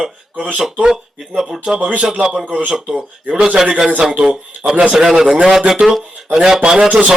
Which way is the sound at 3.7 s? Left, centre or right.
Right.